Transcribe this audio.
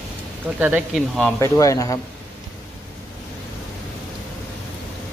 ก็จะได้กลิ่นหอมไปด้วยนะครับ